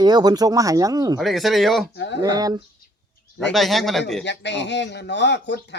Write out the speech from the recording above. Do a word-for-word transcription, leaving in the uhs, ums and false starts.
เอลเพิ่นส่งมาให้หยัง เอาเลขอิสราเอล แม่น อยากได้แห้งมันนั่นติ อยากได้แห้งแล้วเนาะคน